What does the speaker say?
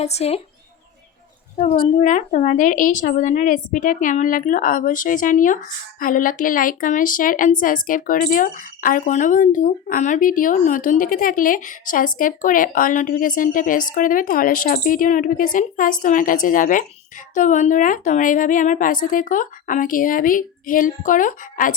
আছে। তো বন্ধুরা, তোমাদের এই সাবুদানার রেসিপিটা কেমন লাগলো অবশ্যই জানিও। ভালো লাগলে like, comment, share and subscribe করে দিও। আর কোনো বন্ধু আমার ভিডিও নতুন দেখে থাকলে সাবস্ক্রাইব করে অল নোটিফিকেশানটা প্রেস করে দেবে, তাহলে সব video notification first তোমার কাছে যাবে। তো বন্ধুরা, তোমরা এইভাবেই আমার পাশে থেকো, আমাকে এভাবেই হেল্প করো। আজ।